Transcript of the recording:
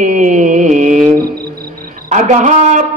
Agaha.